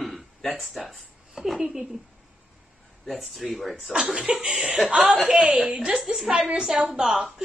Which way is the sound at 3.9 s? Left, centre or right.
Right.